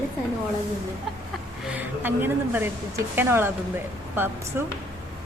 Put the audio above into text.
സാധനം ഓളാ തിന്ന്. അങ്ങനൊന്നും പറയരുത്. ചിക്കൻ ഓളാ തിന്ന്, പപ്സും.